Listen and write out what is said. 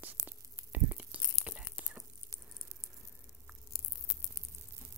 Petite bulle qui éclate.